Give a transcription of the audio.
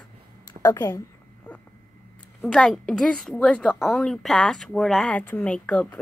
Okay. Like, this was the only password I had to make up.